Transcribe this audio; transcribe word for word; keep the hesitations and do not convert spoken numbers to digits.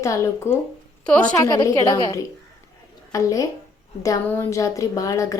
ತಾಲೂಕು ತೋರ್ಸಾಕದ ಕೆಳಗೆ. ರೀ. ಅಲ್ಲೇ ದ್ಯಾಮವ್ವನ ಜಾತ್ರೆ ಭಾಳ.